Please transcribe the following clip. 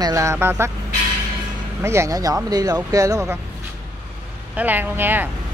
Này là ba tấc, mấy vàng nhỏ nhỏ mới đi là ok đúng không con? Thái Lan luôn nha.